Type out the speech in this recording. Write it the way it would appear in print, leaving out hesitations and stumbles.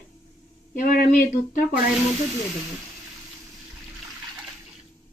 এবার আমি এই দুধটা কড়াইয়ের মধ্যে দিয়ে দেবো।